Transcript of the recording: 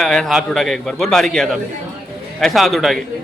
हाथ उठा के एक बार, बहुत भारी किया था आपने, ऐसा हाथ उठा के।